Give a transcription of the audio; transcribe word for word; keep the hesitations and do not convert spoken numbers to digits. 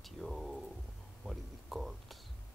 Yo, what is it called?